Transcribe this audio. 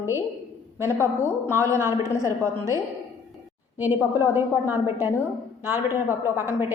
మినపప్పు మామూలుగా నానబెట్టుకుని సరిపోతుంది. నేను ఈ పప్పులో ఉదయం పూట నానబెట్టాను. నానబెట్టుకున్న పప్పులో పక్కన.